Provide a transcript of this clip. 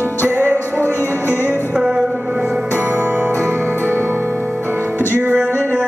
She takes what you give her, but you're running out.